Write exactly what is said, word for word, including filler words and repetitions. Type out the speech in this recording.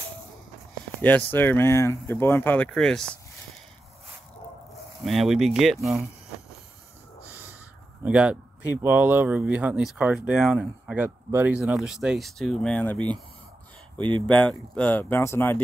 Yes, sir, man. Your boy Impala Chris. Man, we be getting them. We got people all over. We be hunting these cars down, and I got buddies in other states too, man. That be we be ba uh, bouncing ideas.